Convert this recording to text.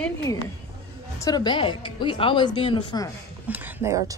In here. To the back. We always be in the front. They are.